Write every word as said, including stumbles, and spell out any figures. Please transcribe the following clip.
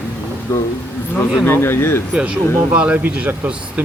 Do No nie no, zrozumienia jest. nie? Wiesz, umowa, ale widzisz, jak to z tym.